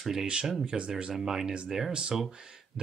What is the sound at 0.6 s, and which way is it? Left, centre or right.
Speech, right.